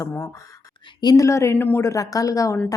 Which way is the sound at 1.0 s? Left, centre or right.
Left.